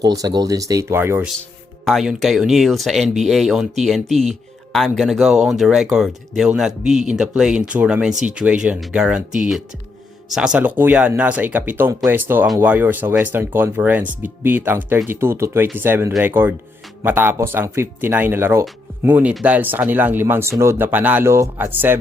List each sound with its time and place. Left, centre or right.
0.0 s speech: centre
1.4 s speech: centre